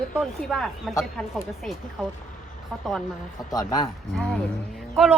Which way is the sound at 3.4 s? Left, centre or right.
Centre.